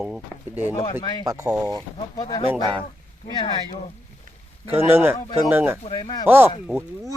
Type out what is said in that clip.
พี่เดนน้ำพริกปลาคอ แมงดา เมียหายอยู่ เครื่องนึงอ่ะเครื่องนึงอ่ะ ผู้ใดมา โอ้โห